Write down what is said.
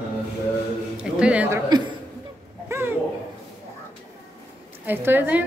Estoy dentro. Estoy dentro.